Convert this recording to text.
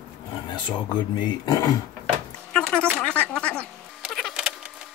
And that's all good meat.